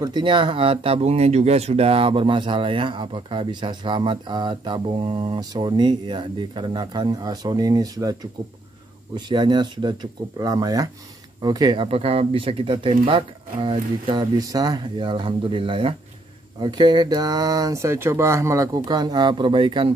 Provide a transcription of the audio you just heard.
Sepertinya tabungnya juga sudah bermasalah ya. Apakah bisa selamat tabung Sony ya, dikarenakan Sony ini sudah cukup usianya sudah cukup lama ya. Oke, apakah bisa kita tembak? Jika bisa ya alhamdulillah ya. Oke, dan saya coba melakukan perbaikan.